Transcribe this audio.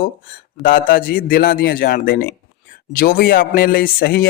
داتا جی دلاں دیاں جاندے نیں۔ جو وی اپنے لئی صحیح۔